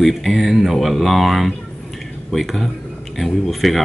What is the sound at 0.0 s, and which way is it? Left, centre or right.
Speech, centre.